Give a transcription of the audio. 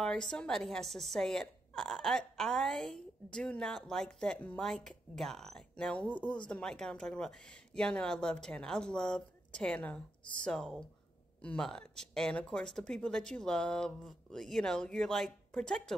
Sorry, somebody has to say it. I do not like that Mike guy. Now, who's the Mike guy I'm talking about? Y'all know I love Tana. I love Tana so much. And of course, the people that you love, you know, you're like protective.